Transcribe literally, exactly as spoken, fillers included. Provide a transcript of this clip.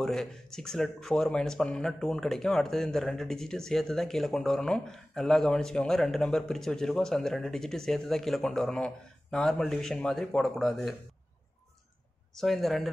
சிக்ஸில் four minus பண்ணோம்னா டூன்னு கிடைக்கும். அடுத்தது இந்த ரெண்டு டிஜிட்டும் சேர்த்து தான் கீழே கொண்டு வரணும். நல்லா கவனிச்சுக்கோங்க, ரெண்டு நம்பர் பிரித்து வச்சுருக்கோம். ஸோ அந்த ரெண்டு டிஜிட்டும் சேர்த்து தான் கீழே கொண்டு வரணும். நார்மல் டிவிஷன் மாதிரி போடக்கூடாது. ஸோ இந்த ரெண்டு.